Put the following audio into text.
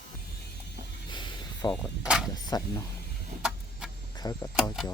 Faus kom tau cov xaim no, khawb kom tau cov.